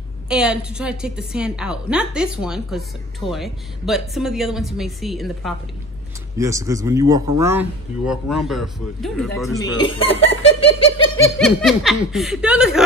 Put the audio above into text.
And to try to take the sand out. Not this one, because toy, but some of the other ones you may see in the property. Yes, because when you walk around, you walk around barefoot. Don't do that to me. Don't look at